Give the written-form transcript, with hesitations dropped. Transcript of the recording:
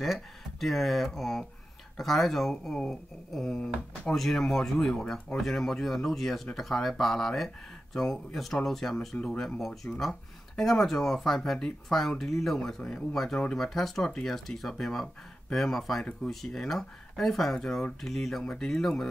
တဲ့ဒီဟိုတခါလဲကျွန်တော်ဟို original module တွေပေါ့ဗျာ။ Original module ဆို Node.js နဲ့တခါလဲပါလာတဲ့ကျွန်တော် install လုပ်စရာမလိုတဲ့ module နော်။အဲ့ကမှကျွန်တော် file file ကို delete လုပ်မယ်ဆိုရင်ဥပမာကျွန်တော်ဒီမှာ test.txt ဆိုတော့ဘယ်မှာ file တစ်ခုရှိတယ်နော်။အဲ့ဒီ file ကိုကျွန်တော် delete လုပ်မယ်။ Delete လုပ်မယ်။